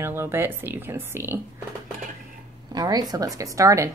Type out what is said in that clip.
A little bit so you can see. All right, so let's get started.